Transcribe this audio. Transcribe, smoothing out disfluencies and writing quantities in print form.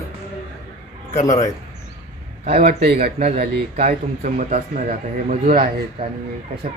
करणार आहेत. काय वाटतं, ही घटना झाली, काय तुमचं मत असणार आहे? आता हे मजूर आहेत आणि कशा